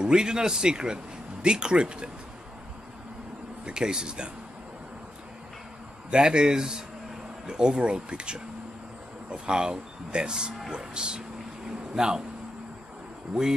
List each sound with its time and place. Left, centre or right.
0.0 s speech: centre
3.6 s speech: centre
6.0 s speech: right